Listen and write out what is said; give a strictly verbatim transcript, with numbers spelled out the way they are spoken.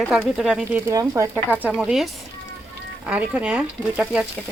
তার ভিতরে আমি দিয়ে দিলাম কয়েকটা কাঁচামরিচ, আর এখানে দুইটা পেঁয়াজ কেটে।